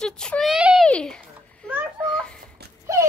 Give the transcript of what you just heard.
The tree!